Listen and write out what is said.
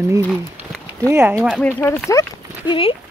Evie. Do ya? You want me to throw the stick, Evie?